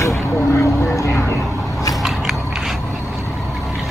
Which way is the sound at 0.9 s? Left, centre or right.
Left.